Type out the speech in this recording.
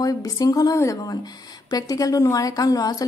বিশৃংখল হৈ যাব। মানে প্ৰেক্টিকেলটো নোৱাৰে, কাৰণ ল'ৰা ছোৱালী।